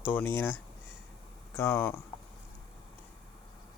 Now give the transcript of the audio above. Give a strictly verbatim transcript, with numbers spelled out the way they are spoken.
ตัวนี้นะ ก็